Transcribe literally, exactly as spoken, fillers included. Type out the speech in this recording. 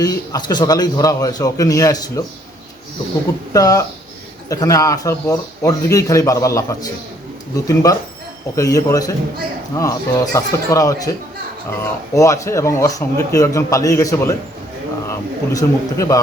এই আজকে সকালেই ধরা হয়েছে, ওকে নিয়ে আসছিল। তো কুকুরটা এখানে আসার পর ওর দিকেই খালি বারবার লাফাচ্ছে, দু তিনবার ওকে ইয়ে করেছে। হ্যাঁ, তো সাসপেক্ট করা হচ্ছে আহ, ও আছে এবং ওর সঙ্গে কেউ একজন পালিয়ে গেছে বলে আহ, পুলিশের মুখ থেকে বা।